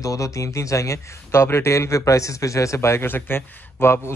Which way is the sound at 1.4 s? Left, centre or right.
Left.